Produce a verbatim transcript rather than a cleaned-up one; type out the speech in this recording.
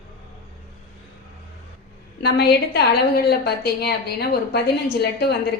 நம்ம எடுத்த அளவுகளில் பார்த்தீங்க அப்படின்னா ஒரு பதினஞ்சு லட்டு வந்திருக்கு.